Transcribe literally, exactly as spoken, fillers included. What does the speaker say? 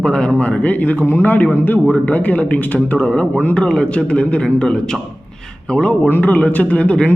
முப்பதாயிரமாக இருக்குது. இதுக்கு முன்னாடி வந்து ஒரு ட்ரக் எலக்டிங் ஸ்டென்ட்டோட விலை ஒன்றரை லட்சத்துலேருந்து ரெண்டரை லட்சம். எவ்வளோ? ஒன்றரை லட்சத்துலேருந்து ரெண்டு.